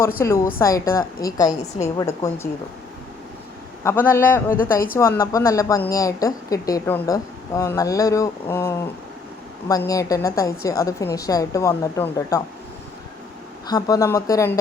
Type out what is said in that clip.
കുറച്ച് ലൂസായിട്ട് ഈ കൈ സ്ലീവ് എടുക്കുകയും ചെയ്തു. അപ്പോൾ നല്ല ഇത് തയ്ച്ച് വന്നപ്പോൾ നല്ല ഭംഗിയായിട്ട് കിട്ടിയിട്ടുണ്ട്. നല്ലൊരു ഭംഗിയായിട്ട് തന്നെ തയ്ച്ച് അത് ഫിനിഷായിട്ട് വന്നിട്ടുണ്ട് കേട്ടോ. അപ്പോൾ നമുക്ക് രണ്ട്.